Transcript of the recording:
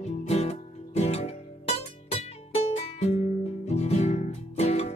(no speech)